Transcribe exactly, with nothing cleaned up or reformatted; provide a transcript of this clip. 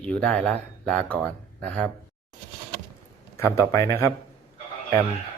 อยู่ได้ละลาก่อนนะครับ คำต่อไปนะครับ I'm.